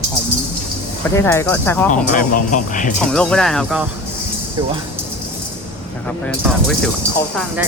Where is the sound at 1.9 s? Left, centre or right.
Left.